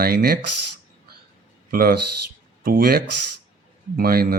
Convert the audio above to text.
Nine x plus two x minus.